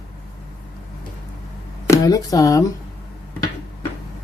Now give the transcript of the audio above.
หมายเลข3